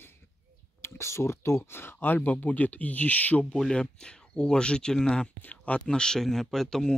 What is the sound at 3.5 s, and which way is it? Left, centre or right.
Speech, centre.